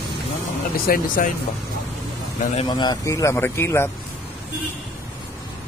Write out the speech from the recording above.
Mga design-design ba? Na mga kila, marikilat.